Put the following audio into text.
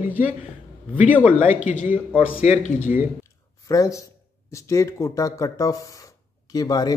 लीजिए, वीडियो को लाइक कीजिए और शेयर कीजिए। Friends, state quota cut off के बारे।